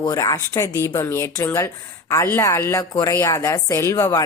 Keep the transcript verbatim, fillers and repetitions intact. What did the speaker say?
ஒரு அஷ்ட தீபம் ஏற்றுங்கள். அல்ல அல்ல குறையாத செல்வ.